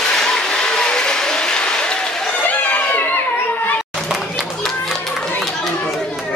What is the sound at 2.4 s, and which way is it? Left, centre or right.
Crowd, left.